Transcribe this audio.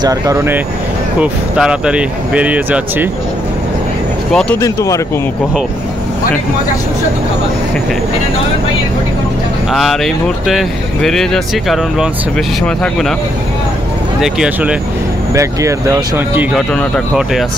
যার কারণে খুব তাড়াতাড়ি বেরিয়ে যাচ্ছি। কতদিন তোমার কমু কহ। আর এই মুহূর্তে বেরিয়ে যাচ্ছি কারণ লঞ্চ বেশি সময় থাকবে না। দেখি আসলে ব্যাক গিয়ার দেওয়ার সময় কি ঘটনাটা ঘটে।